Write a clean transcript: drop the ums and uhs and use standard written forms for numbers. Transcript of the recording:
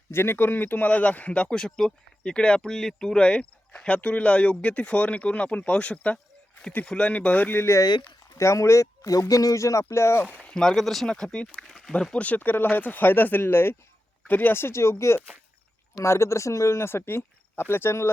जेणेकरून मी तुम्हाला दाखवू शकतो. इकडे आपली तूर आहे, ह्या तुरीला योग्य ती फवारणी करून आपण पाहू शकता किती फुलांनी बहरलेली आहे. त्यामुळे योग्य नियोजन आपल्या मार्गदर्शनाखातीर भरपूर शेतकऱ्याला ह्याचा फायदा झालेला आहे. तरी असेच योग्य मार्गदर्शन मिळवण्यासाठी आपल्या चॅनलला.